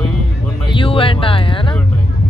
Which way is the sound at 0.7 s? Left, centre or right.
Centre.